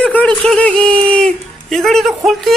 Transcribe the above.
गाड़ी चलेगी, ये गाड़ी तो खुलती।